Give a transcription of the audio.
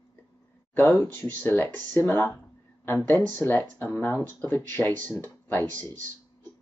Go to Select Similar and then select Amount of Adjacent Faces.